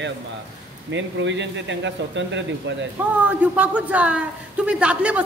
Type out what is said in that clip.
Main provision ते तांकां स्वतंत्र दिवपा जाय. हय, दिवपाकूच जाय. तुमी दादले.